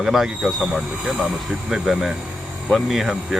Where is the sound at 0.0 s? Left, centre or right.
Centre.